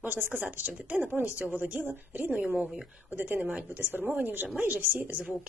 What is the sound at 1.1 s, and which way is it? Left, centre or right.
Speech, right.